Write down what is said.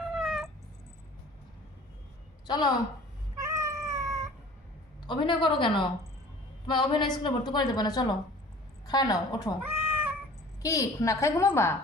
চলো, অভিনয় করো কেন? তোমার অভিনয় স্কুলে ভর্তি করে দেবো না, চলো খায় নাও, ওঠো। কি না খাই ঘুমাবা?